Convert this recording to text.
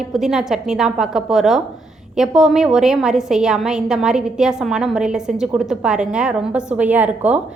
புதினா சட்னி தான் பார்க்க போகிறோம். எப்போவுமே ஒரே மாதிரி செய்யாமல் இந்த மாதிரி வித்தியாசமான முறையில் செஞ்சு கொடுத்து பாருங்கள், ரொம்ப சுவையாக இருக்கும்.